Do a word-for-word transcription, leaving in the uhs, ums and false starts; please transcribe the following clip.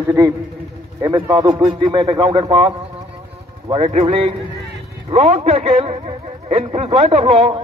Team. M S Madhu to his teammate, a grounded pass. What a dribbling. Wrong tackle. Infringement of law.